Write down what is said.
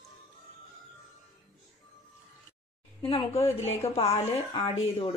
ഇനി നമുക്ക് ഇതിലേക്ക് പാല് ആഡ് ചെയ്ത് കൊടുക്കാം.